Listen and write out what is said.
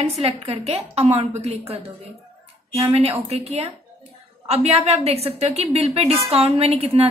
Select करके amount पे click कर दोगे। यहाँ मैंने ओके किया। अब यहाँ पे आप देख सकते हो कि bill pay discount मैंने कितना।